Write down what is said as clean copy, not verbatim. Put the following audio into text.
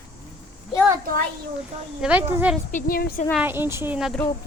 І ото, і ото, і ото. Давайте зараз піднімемося на інший, на другу.